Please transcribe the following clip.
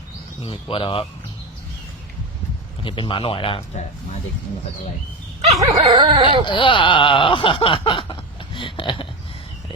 ไม่กลัวดอก มันเห็นเป็นหมาหน่อยแล้ว แต่หมาเด็กมันไม่ค่อยเท่าไหร่ เออ